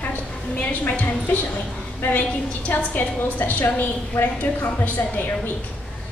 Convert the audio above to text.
How to manage my time efficiently by making detailed schedules that show me what I have to accomplish that day or week.